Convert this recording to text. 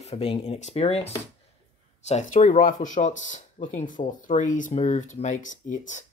For being inexperienced. So 3 rifle shots, looking for threes, moved, makes it.